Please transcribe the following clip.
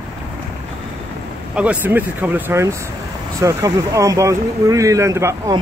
I got submitted a couple of times, so a couple of arm bars. We really learned about arm.